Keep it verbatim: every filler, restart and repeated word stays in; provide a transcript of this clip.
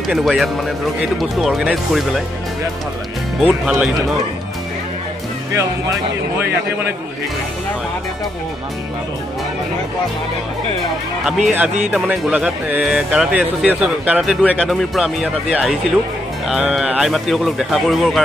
কেনেকুৱা ইয়াত মানে ধৰক এইটো বস্তু অৰ্গেনাইজ কৰি পেলাই? বিৰাট ভাল লাগে। বহুত ভাল লাগিছে ন? মানে কি, মই ইয়াতে মানে হেৰি কৰিছোঁ। আমি আজি তাৰমানে Golaghat karate association, karate do একাডেমীৰ পৰা আমি ইয়াত আজি আহিছিলোঁ আই মাতৃসকলক দেখা কৰিবৰ কাৰণে।